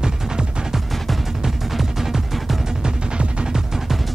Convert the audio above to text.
(no speech)